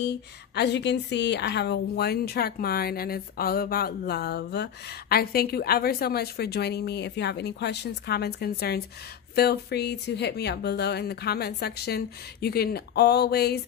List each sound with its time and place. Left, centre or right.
0.6 s a woman's voice: left